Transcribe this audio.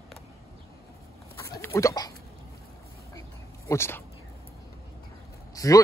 おいた。落ちた。強い。